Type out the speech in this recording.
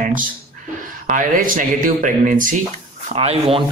Friends, Rh negative pregnancy. I want